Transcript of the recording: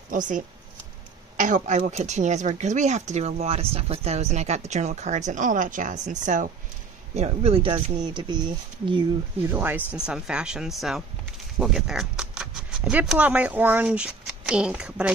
We'll see. I hope I will continue as we're, because we have to do a lot of stuff with those, and I got the journal cards and all that jazz, and so, you know, it really does need to be utilized in some fashion, so we'll get there. I did pull out my orange ink, but I